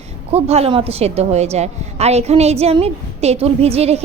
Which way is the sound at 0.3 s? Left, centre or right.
Right.